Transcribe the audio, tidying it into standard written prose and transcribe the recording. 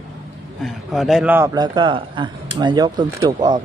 พอได้รอบแล้วก็ มายกตรงจุกออก